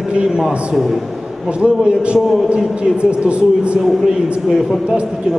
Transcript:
Такий масовий. Можливо, якщо тільки це стосується української фантастики.